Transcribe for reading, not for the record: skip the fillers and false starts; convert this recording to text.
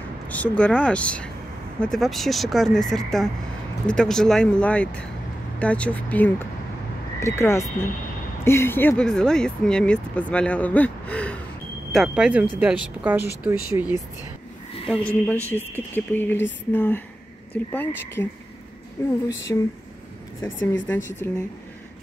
Sugar Rush. Это вообще шикарные сорта. И также Limelight, Touch of Pink. Прекрасно. Я бы взяла, если у меня место позволяло бы. Так, пойдемте дальше, покажу, что еще есть. Также небольшие скидки появились на тюльпанчики. Ну, в общем, совсем незначительные.